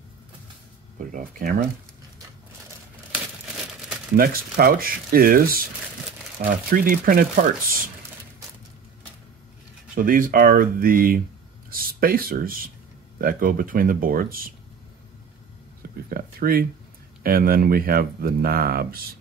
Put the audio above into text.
Put it off camera. Next pouch is 3D printed parts. So these are the spacers that go between the boards. So we've got three, and then we have the knobs.